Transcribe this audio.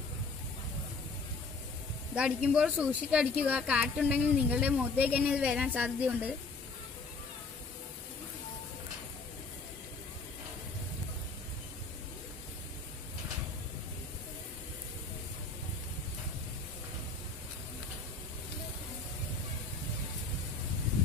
ഇതടിക്കുമ്പോൾ സൂക്ഷിച്ചടിക്കുക, കാറ്റുണ്ടെങ്കിൽ നിങ്ങളുടെ മുഖത്തേക്ക് തന്നെ ഇത് വരാൻ സാധ്യതയുണ്ട്.